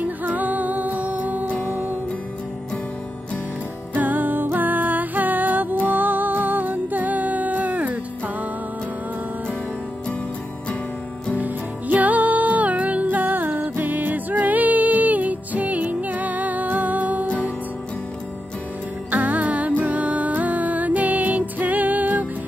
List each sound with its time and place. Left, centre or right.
0.0 s music: right
3.9 s music: right
11.3 s music: right
19.0 s music: right